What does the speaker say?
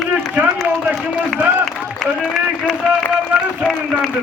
Can yoldaşımız da ölümü göze alanların soyundandır.